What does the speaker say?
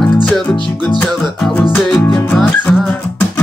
I could tell that you could tell that I was taking my time.